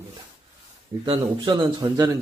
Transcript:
일단은 옵션은 전자레인지.